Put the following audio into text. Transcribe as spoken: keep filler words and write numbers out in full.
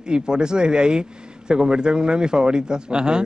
Y por eso desde ahí se convirtió en una de mis favoritas, porque Ajá.